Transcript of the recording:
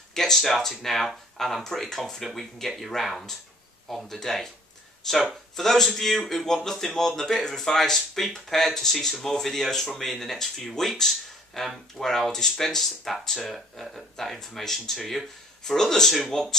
Get started now, and I'm pretty confident we can get you round on the day. So for those of you who want nothing more than a bit of advice, be prepared to see some more videos from me in the next few weeks, where I will dispense that information to you. For others who want